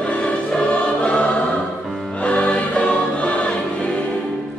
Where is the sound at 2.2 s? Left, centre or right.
Left.